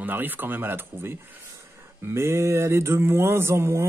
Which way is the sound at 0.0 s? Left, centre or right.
Right.